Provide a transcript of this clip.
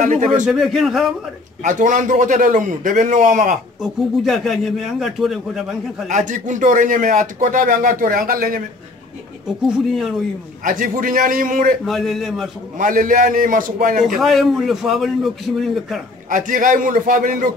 Debe ken xama de. A to nan durxote de lomnu, debe no wa maxa. O ku guja ka ɲeme, an ga tore kota ban ken xalle. A ti kun tore ɲeme, a ti kota be an ga tore, an xalle ɲeme. O ku fudi ɲano yimu. A ti fudi ɲani yimu de. Ma lelle ma suxuba. Ma lelle ani ma suxuba ɲan ke. O xaye mun le fabani ndo kisimani nga kara. A ti xaye mun le fabani ndo.